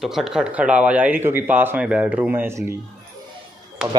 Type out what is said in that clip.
तो खट खट खट आवाज़ आई रही क्योंकि पास में बेडरूम है इसलिए। और।